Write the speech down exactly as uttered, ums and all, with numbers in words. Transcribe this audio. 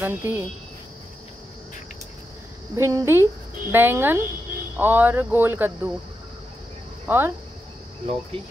बनती भिंडी, बैंगन और गोल कद्दू और लौकी।